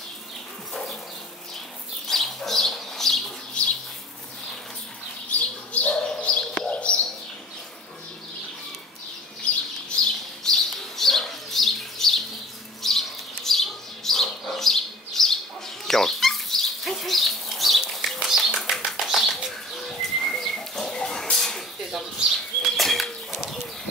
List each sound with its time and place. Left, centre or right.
2.0 s bird: centre
5.3 s bird: left
10.4 s bird: centre
15.9 s a sound: centre
18.9 s bird: centre
22.2 s bird: centre